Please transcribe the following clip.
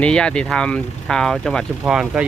นี่ญาติธรรมชาวจังหวัดชุมพรก็